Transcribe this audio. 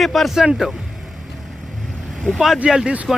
Percent ఉపాధ్యాయులు తీసుకోండి.